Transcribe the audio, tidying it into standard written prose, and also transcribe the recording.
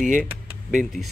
10, 25.